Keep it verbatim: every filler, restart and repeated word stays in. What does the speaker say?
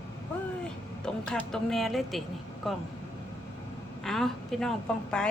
โอ้ย ตรงคักตรงแน่เลยตินี่กล้อง เอาพี่น้องป้องไป